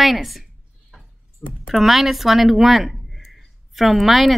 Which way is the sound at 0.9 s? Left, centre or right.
Centre.